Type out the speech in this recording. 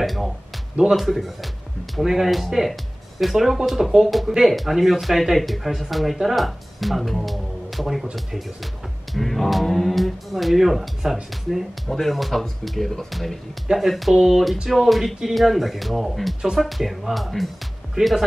いの動画作ってください。お願いして、でそれをこうちょっと広告でアニメを使いたいっていう会社さんがいたら、そこにこうちょっと提供すると、まあ、いうようなサービスですね。モデルもサブスク系とかそんなイメージ？いや、一応売り切りなんだけど、著作権はクリエイターさん。